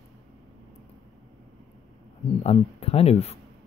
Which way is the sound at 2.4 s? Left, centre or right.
Left.